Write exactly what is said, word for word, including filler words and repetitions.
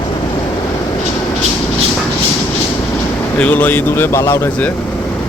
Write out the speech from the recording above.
এগুলো ইঁদুরে বালা উঠেছে।